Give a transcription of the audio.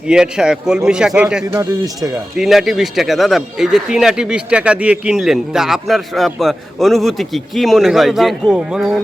কলমি শাক এটা 3 আটি 20 টাকা। 3 আটি 20 টাকা। দাদা, এই যে 3 আটি 20 টাকা দিয়ে কিনলেন, তা আপনার অনুভূতি কি, কি মনে হয় যে দাম কম, মানে।